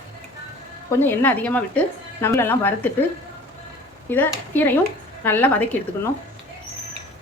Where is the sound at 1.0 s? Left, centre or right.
Centre.